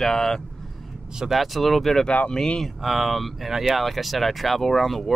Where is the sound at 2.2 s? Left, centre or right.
Left.